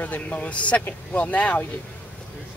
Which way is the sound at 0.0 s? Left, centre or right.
Left.